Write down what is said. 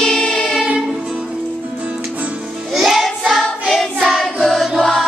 Let's hope it's a good one.